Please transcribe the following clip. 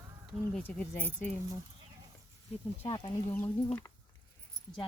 इनबाईच्या घरी जायचं आहे, मग तिथून चहा पाणी घेऊ, मग निघू.